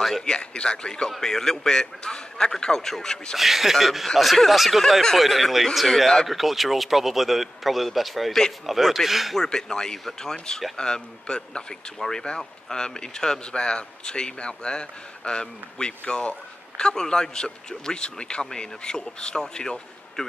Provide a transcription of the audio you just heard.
Is it? Yeah, exactly. You've got to be a little bit agricultural, should we say? That's a good way of putting it in League Two. Yeah, agricultural's probably the best phrase I've heard. We're a bit naive at times, but nothing to worry about. In terms of our team out there, we've got a couple of loans that have recently come in, have sort of started off doing